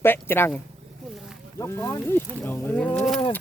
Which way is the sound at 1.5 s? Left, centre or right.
Centre.